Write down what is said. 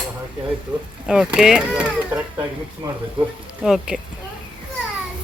ಹಾಕಿ ಆಯಿತು. ಕರೆಕ್ಟಾಗಿ ಮಿಕ್ಸ್ ಮಾಡಬೇಕು. ಓಕೆ.